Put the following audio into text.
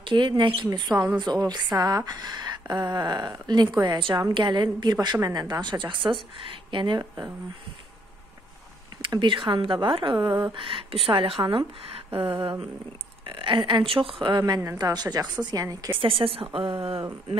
Ki, nə kimi sualınız olsa, link qoyacağam. Gəlin, birbaşa məndən danışacaqsınız. Yəni bir xanım da var, Vüsalə xanım. Ən çox mənlə danışacaqsınız. Yəni ki, istəsəz.